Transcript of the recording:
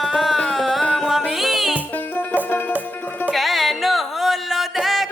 আমি কেন হলো?